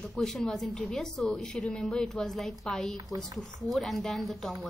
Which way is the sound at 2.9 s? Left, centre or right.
Right.